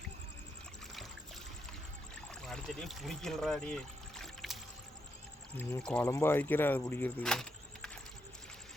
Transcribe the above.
அடிச்சடியே பிடிக்கலடாடி. குழம்பா வைக்கிற அது பிடிக்கிறதுக்கு.